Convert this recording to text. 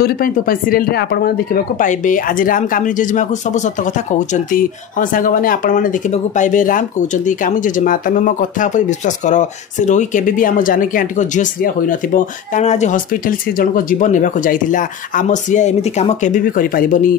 ତୋରି ପାଇଁ ତୋ ପାଇଁ ସିରିଏଲରେ ଆପଣମାନେ ଦେଖିବାକୁ ପାଇବେ, ଆଜି ରାମ କାମିନୀ ଜେଜେମାକୁ ସବୁ ସତ କଥା କହୁଛନ୍ତି। ହଁ ସାଙ୍ଗମାନେ, ଆପଣମାନେ ଦେଖିବାକୁ ପାଇବେ ରାମ କହୁଛନ୍ତି, କାମିନୀ ଜେଜେମା, ତମେ ମୋ କଥା ଉପରେ ବିଶ୍ୱାସ କର, ସେ ରୋହି କେବେ ବି ଆମ ଜାନକୀ ଆଣ୍ଟିଙ୍କ ଝିଅ ଶ୍ରିୟା ହୋଇନଥିବ, କାରଣ ଆଜି ହସ୍ପିଟାଲ ସେ ଜଣଙ୍କ ଜୀବନ ନେବାକୁ ଯାଇଥିଲା। ଆମ ଶ୍ରିୟା ଏମିତି କାମ କେବେ ବି କରିପାରିବନି।